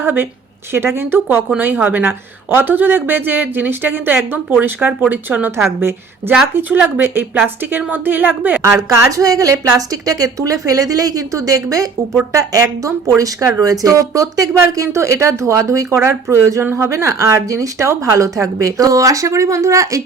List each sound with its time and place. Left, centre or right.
0.0 s speech: right
1.5 s a woman's voice: right
6.6 s speech: right
8.6 s a woman's voice: right
14.7 s speech: right